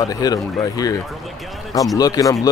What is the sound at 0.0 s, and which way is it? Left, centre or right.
Speech, centre.